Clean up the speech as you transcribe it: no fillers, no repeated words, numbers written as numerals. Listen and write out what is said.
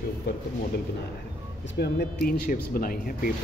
के ऊपर का मॉडल बनाया है। इसमें हमने तीन शेप्स बनाई हैं पेपर।